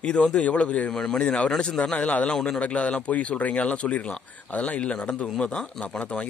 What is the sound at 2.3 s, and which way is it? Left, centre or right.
Speech, centre.